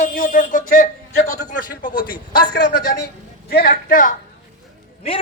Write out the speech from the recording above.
নিয়ন্ত্রণ করছে যে কতগুলো শিল্পপতি। আজকে আমরা জানি যে একটা।